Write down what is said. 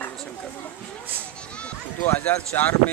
रोशन करता हूँ। 2004 में।